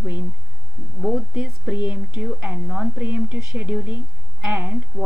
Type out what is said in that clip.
Between both these preemptive and non-preemptive scheduling and